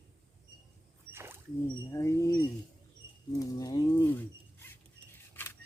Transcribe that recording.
นี่ไง นี่ไง